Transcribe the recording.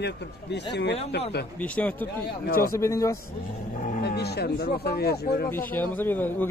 5'ten o'tib turibdi. 5dan o'tib turibdi. Necha bo'lsa bering deyapsiz? 5,5 bo'lsa berib yuboraman. 5,5 bo'lsa beradi.